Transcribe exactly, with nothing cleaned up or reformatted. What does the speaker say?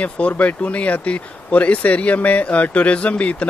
Four by two नहीं आती और इस एरिया में टूरिज़्म भी इतना।